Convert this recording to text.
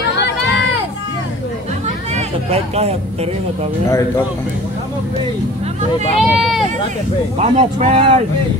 Este pez cae terreno también. Ay, topa. Vamos, Pey.